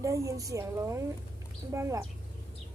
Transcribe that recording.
ได้ยินเสียงร้อง บ้างละ